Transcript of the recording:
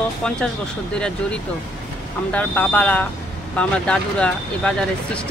50 বছর ধরে জড়িত। আমরা বাবারা বা আমার দাদুরা এ বাজারে সৃষ্টি।